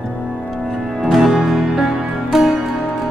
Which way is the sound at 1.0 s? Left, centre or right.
Centre.